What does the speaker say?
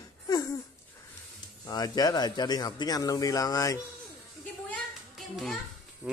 Rồi chết rồi, cho đi học tiếng Anh luôn đi Loan ơi. Ừ.